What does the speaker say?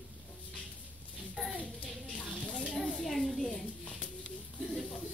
Ay, ano siya niyo din?